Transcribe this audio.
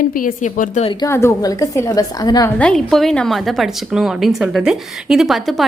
டிஎன்பிஎஸ்சியை பொறுத்த வரைக்கும் அது உங்களுக்கு சிலபஸ். அதனால தான் இப்போவே நம்ம அதை படிச்சுக்கணும் அப்படின்னு சொல்கிறது. இது 10.